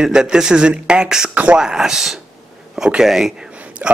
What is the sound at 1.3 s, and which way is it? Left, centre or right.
Speech, right.